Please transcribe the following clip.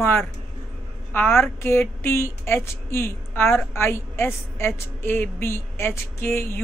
RKTHERISHABHKUMAR।